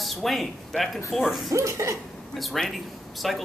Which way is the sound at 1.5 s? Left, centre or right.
Right.